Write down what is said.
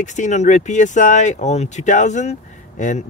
1600 PSI on 2000, and